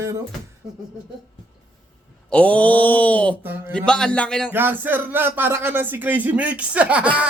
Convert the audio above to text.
Oh! Di ba ang laki ng Gangster na, para ka na si Crazy Mix.